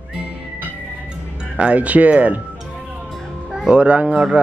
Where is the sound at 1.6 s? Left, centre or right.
Right.